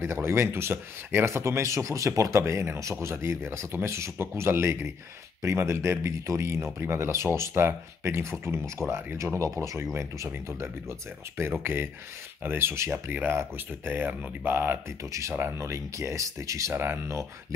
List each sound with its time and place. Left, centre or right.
0.0 s speech: right
15.6 s speech: right
16.7 s speech: right
17.1 s speech: right